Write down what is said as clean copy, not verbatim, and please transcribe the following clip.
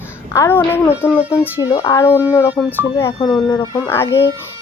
আরও অনেক নতুন নতুন ছিল, আরও অন্য রকম ছিল, এখন অন্যরকম। আগে।